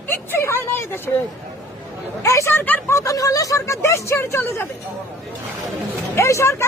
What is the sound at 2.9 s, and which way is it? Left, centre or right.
Speech, left.